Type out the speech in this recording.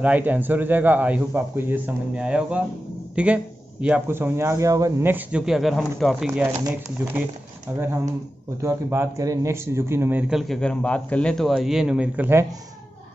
Right answer हो जाएगा। I hope आपको ये समझ में आया होगा, ठीक है, ये आपको समझ में आ गया होगा। नेक्स्ट जो कि अगर हम टॉपिक या नेक्स्ट जो कि अगर हम उतवा की बात करें, नेक्स्ट जो कि न्यूमेरिकल की अगर हम बात कर लें तो ये न्यूमेरिकल है।